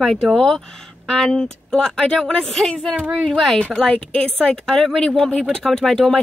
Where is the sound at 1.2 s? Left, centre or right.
Centre.